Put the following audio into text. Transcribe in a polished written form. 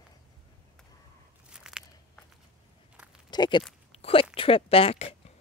Take a quick trip back.